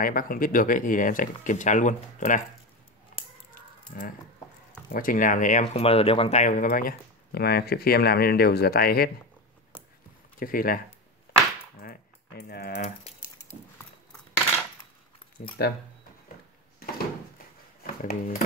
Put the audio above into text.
Bác không biết được ấy thì em sẽ kiểm tra luôn chỗ này. Đấy. Quá trình làm thì em không bao giờ đeo găng tay đâu các bác nhé. Nhưng mà trước khi em làm thì đều rửa tay hết trước khi làm. Đấy. Nên là yên tâm. Bởi vì.